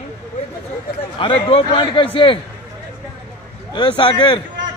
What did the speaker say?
अरे 2 पॉइंट कैसे? ए सागर.